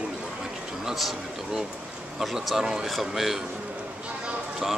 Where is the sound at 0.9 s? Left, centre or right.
Centre.